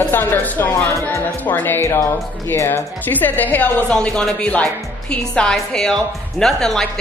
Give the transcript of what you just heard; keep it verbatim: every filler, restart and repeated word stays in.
A thunderstorm and a tornado. Yeah. She said the hail was only gonna be like pea-size hail, nothing like